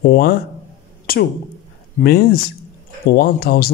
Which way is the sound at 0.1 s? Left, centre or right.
Left.